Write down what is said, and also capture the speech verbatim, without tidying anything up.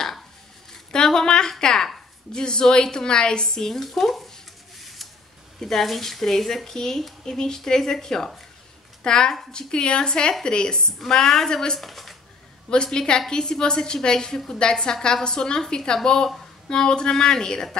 Então, eu vou marcar dezoito mais cinco, que dá vinte e três aqui e vinte e três aqui, ó. Tá? De criança é três, mas eu vou, vou explicar aqui, se você tiver dificuldade de sacar, a sua não fica boa, uma outra maneira, tá?